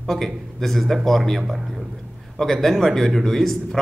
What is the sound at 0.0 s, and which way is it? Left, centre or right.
A man's voice, centre.